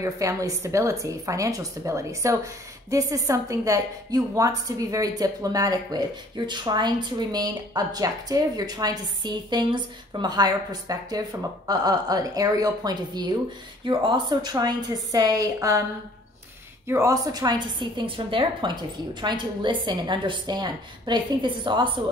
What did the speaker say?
Your family's stability, financial stability. So this is something that you want to be very diplomatic with. You're trying to remain objective. You're trying to see things from a higher perspective, from an aerial point of view. You're also trying to say, you're also trying to see things from their point of view, trying to listen and understand. But I think this is also